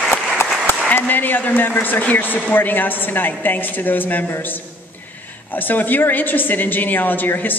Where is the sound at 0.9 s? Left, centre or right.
Left.